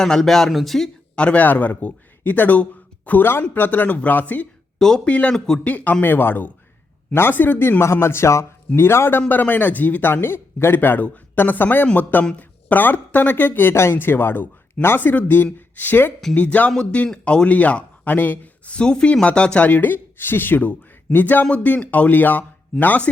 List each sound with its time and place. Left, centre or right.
0.0 s speech: centre
1.1 s a man's voice: centre
4.8 s a man's voice: centre
5.0 s speech: centre
7.8 s a man's voice: left